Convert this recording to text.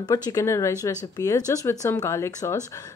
Pot chicken and rice recipe is just with some garlic sauce.